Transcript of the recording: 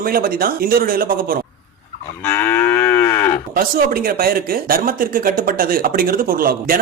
உண்மைகளை பத்தி தான் இந்த ஒரு வீடியோல பார்க்க போறோம். பசு அப்படிங்கிற பெயருக்கு தர்மத்திற்கு கட்டுப்பட்டது அப்படிங்கிறது பொருளாகும்.